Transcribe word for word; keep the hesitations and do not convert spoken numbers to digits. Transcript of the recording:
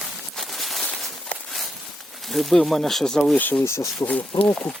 Гриби в мене ще залишилися з того року.